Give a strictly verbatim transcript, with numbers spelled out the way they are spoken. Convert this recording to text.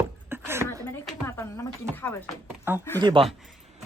เคยมาแต่ไม่ได้ขึ้นมาตอนนั้นมากินข้าวเฉย เอ้านี่ที่บ่